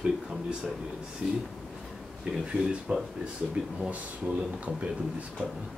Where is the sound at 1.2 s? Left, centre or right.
Centre.